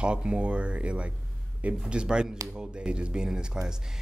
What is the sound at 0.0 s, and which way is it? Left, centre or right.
Speech, centre.